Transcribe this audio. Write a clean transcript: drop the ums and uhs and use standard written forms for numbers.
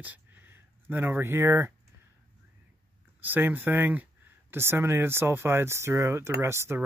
And then over here, same thing, disseminated sulfides throughout the rest of the